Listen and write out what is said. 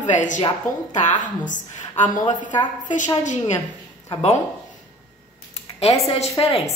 Invés de apontarmos, a mão vai ficar fechadinha, tá bom? Essa é a diferença.